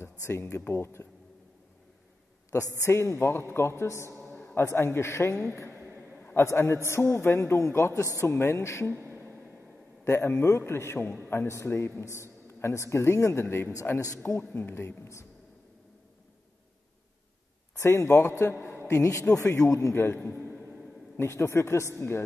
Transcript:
10 Gebote. Das 10 Wort Gottes als ein Geschenk, als eine Zuwendung Gottes zum Menschen, der Ermöglichung eines Lebens, eines gelingenden Lebens, eines guten Lebens. 10 Worte, die nicht nur für Juden gelten, nicht nur für Christen gelten.